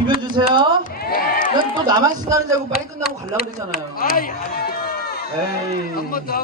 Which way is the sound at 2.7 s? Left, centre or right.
Left.